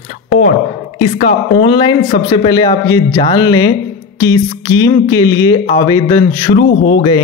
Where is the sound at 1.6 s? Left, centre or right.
Centre.